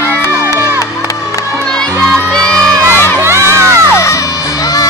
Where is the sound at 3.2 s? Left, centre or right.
Right.